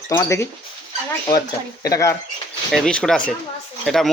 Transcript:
তোমার দেখি। ও আচ্ছা, এটা কার? এই বিস্কুট আছে এটা।